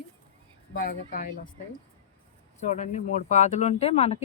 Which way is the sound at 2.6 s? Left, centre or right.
Left.